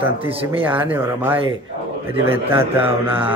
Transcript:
Tantissimi anni, oramai è diventata una